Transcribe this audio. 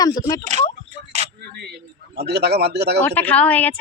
তো তুমি একটু খাও। মার দিকে তাকা, মার দিকে তাকা। ওরটা খাওয়া হয়ে গেছে।